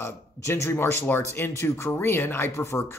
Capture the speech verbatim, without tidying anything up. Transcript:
Gentry Martial Arts into Korean, I prefer.